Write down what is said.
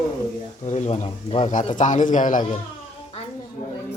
Reel बनव. बघ, आता चांगलीच घ्यावी लागेल.